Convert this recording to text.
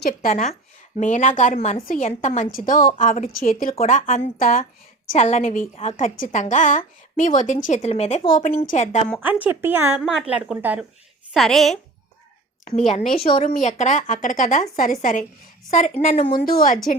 చెప్తానా, మీనా గారి మనసు ఎంత మంచిదో ఆవిడ చేతులు కూడా అంత చల్లనివి. ఖచ్చితంగా మీ వదిన చేతుల మీదే ఓపెనింగ్ చేద్దాము అని చెప్పి మాట్లాడుకుంటారు. సరే, మీ అన్నయ్య షోరూమ్ ఎక్కడ? అక్కడ కదా, సరే సరే సరే, నన్ను ముందు అర్జెంట్.